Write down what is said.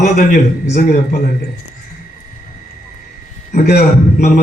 ధన్యులు నిజంగా చెప్పాలంటే. ఇంకా మన.